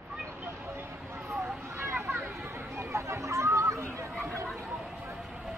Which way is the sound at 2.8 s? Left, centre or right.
Right.